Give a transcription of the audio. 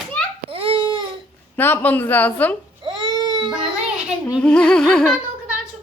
Ne yapmamız lazım? Bana gelmedi. Ben de o kadar çok.